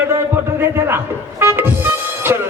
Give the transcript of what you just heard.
पोटर दे त्याला. चलो.